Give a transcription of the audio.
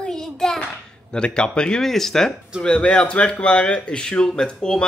Naar de kapper geweest, hè? Terwijl wij aan het werk waren, is Jules met oma